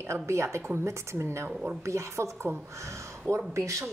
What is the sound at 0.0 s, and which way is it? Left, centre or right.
Speech, right.